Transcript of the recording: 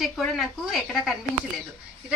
కూడా నాకు ఎక్కడా కనిపించలేదు.